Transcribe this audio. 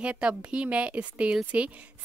है तब भी मैं इस तेल से।